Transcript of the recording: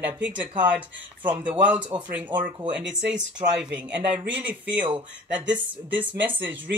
I picked a card from the World Offering Oracle and it says striving. And I really feel that this message